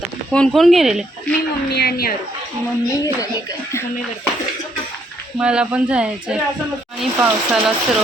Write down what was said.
कोण कोण गेलेले? मी, मम्मी आणि आरू. मम्मी गेलेली काय? मम्मी बरोबर. मला पण जायचंय आणि पावसाला.